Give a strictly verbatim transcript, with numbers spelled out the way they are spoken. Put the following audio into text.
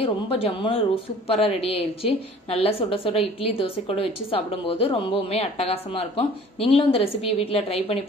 ரொம்ப ஜம்முன்னு சூப்பராக ரெடி ஆயிடுச்சு. நல்லா சுட சுட இட்லி தோசை கூட வச்சு சாப்பிடும்போது ரொம்பவுமே அட்டகாசமாக இருக்கும். நீங்களும் இந்த ரெசிபியை வீட்டில் ட்ரை பண்ணி.